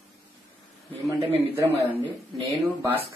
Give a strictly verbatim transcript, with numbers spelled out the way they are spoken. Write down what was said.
మేమంటే మేమిద్దరం కాదండి, నేను భాస్కర్.